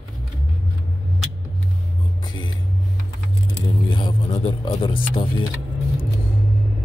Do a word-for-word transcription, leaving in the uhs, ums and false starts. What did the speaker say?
Okay, and then we have another other stuff here.